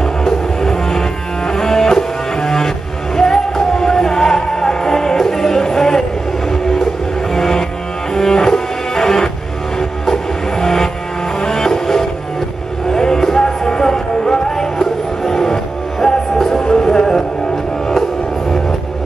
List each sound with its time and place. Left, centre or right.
0.0 s music: centre